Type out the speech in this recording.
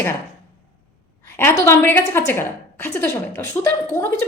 কারা? এত দাম বেড়ে গেছে, খাচ্ছে কারা? খাচ্ছে তো সবাই। তো সুতরাং কোনো কিছু।